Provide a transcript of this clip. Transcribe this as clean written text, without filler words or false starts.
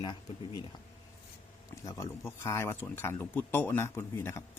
นะเพื่อนพี่ๆนะครับ แล้วก็หลวงพ่อคล้ายวัดสวนขันหลวงปู่โต๊ะนะเพื่อนพี่ๆนะครับ